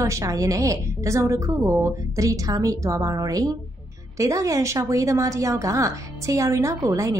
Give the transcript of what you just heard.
ရှာရင်းနဲ့တစုံတစ်ခုကိုသတိထားမိသွားပါတော့တယ်။ဒေသခံရှာဖွေရေးသမားတယောက်ကခြေရာတွေနောက်ကိုလိုက်နေ